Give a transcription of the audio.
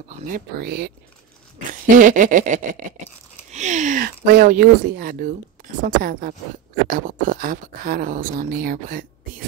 On that bread. Well, usually I do. Sometimes I will put avocados on there, but these